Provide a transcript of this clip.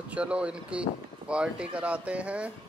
चलो इनकी पार्टी कराते हैं।